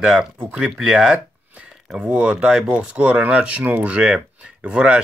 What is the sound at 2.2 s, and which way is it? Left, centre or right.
Speech, centre.